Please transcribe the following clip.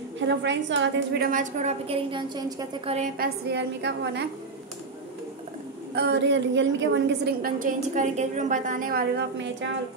Hello friends, स्वागत है इस वीडियो में। आज का टॉपिक है रिंगटोन चेंज कैसे करें। पास रियलमी का फ़ोन है और रियलमी के फ़ोन के रिंगटोन चेंज करेंगे वीडियो में बताने वाले हूँ। आप मेरे चैनल।